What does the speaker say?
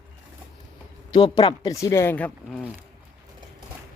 ตัวปรับเป็นสีแดงครับ